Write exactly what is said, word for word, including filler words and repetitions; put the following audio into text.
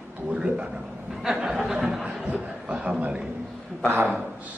Buruk anak. Paham kali. Paham.